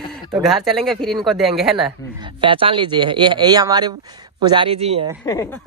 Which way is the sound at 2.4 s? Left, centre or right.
Centre.